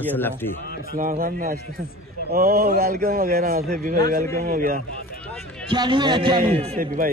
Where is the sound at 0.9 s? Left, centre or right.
Right.